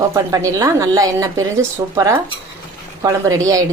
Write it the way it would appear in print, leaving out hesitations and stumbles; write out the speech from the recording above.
Open பண்ணிடலாம். நல்லா எண்ணெய் பிரிஞ்சு சூப்பராக குழம்பு ரெடி ஆகிடுச்சு.